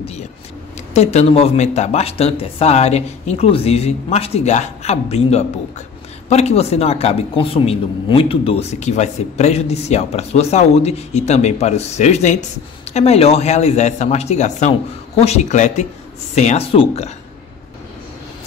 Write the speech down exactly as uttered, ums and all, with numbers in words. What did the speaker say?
Dia, tentando movimentar bastante essa área, inclusive mastigar abrindo a boca. Para que você não acabe consumindo muito doce que vai ser prejudicial para a sua saúde e também para os seus dentes, é melhor realizar essa mastigação com chiclete sem açúcar.